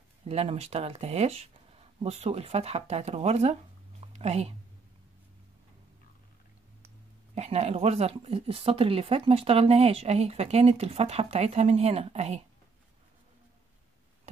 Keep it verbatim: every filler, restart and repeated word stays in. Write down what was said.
اللي أنا ما اشتغلتهاش. بصوا الفتحة بتاعت الغرزة اهي، إحنا الغرزة السطر اللي فات ما اشتغلناهاش اهي، فكانت الفتحة بتاعتها من هنا اهي.